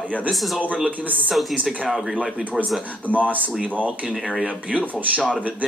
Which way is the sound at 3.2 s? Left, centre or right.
Right.